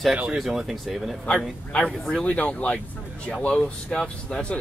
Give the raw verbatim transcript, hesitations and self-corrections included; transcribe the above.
Texture is the only thing saving it for me. I, I really don't like Jello stuff, so that's a